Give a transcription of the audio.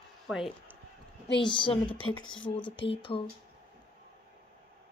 Wait, these are some of the pictures of all the people.